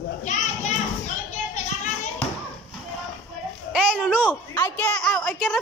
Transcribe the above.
Ya, no le quiere pegar a nadie. ¡Ey, Lulú! Hay que.